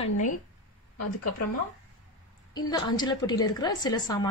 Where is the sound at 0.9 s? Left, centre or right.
Left.